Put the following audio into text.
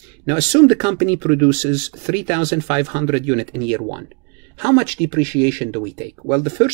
Now assume the company produces 3,500 units in year one. How much depreciation do we take? Well, the first